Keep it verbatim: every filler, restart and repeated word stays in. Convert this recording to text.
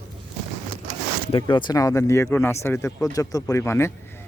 দেখতে পাচ্ছেন আমাদের নিয়েগ্রো নার্সারিতে পর্যাপ্ত পরিমাণে।